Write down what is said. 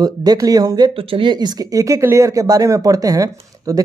देख लिए होंगे। तो चलिए इसके एक एक लेयर के बारे में पढ़ते हैं। तो।